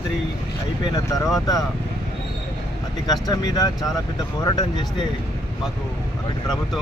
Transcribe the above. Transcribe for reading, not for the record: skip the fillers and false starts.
అయిపోయిన తర్వాత అతి కష్టం మీద చాలా పెద్ద పోరాటం చేస్తే మాకు అక్కడి ప్రభుత్వం.